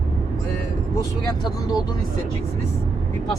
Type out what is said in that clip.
Volkswagen tadında olduğunu hissedeceksiniz. Bir